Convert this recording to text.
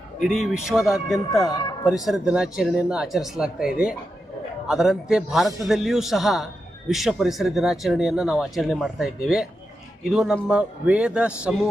ಇಡೀ ವಿಶ್ವದಾದ್ಯಂತ ಪರಿಸರ ದಿನಾಚರಣೆಯನ್ನು ಆಚರಿಸಲಾಗ್ತಾ ಇದೆ. ಅದರಂತೆ ಭಾರತದಲ್ಲಿಯೂ ಸಹ ವಿಶ್ವ ಪರಿಸರ ದಿನಾಚರಣೆಯನ್ನು ನಾವು ಆಚರಣೆ ಮಾಡ್ತಾ ಇದ್ದೇವೆ. ಇದು ನಮ್ಮ ವೇದ ಸಮೂಹ.